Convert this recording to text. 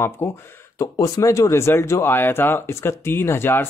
आपको। तो उसमें जो रिजल्ट जो आया था इसका 3000।